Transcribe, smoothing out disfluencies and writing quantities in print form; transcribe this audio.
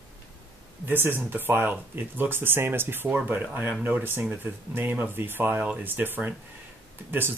This isn't the file. It looks the same as before, but I am noticing that the name of the file is different. This is